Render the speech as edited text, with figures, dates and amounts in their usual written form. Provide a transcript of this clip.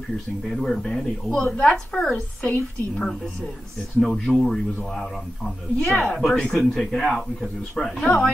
Piercing. They had to wear a Band-Aid over it. Well, that's for safety purposes. It's no jewelry was allowed on the site, but they couldn't take it out because it was fresh. No, I